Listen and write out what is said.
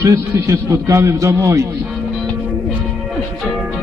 Wszyscy się spotkamy w domu Ojca.